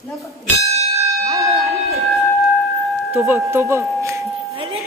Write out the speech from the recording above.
तो बघ, तो बघ.